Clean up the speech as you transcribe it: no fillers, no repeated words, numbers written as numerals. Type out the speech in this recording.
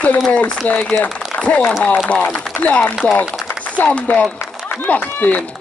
Over målstreken foran Herman, Leander, Sander, Martin.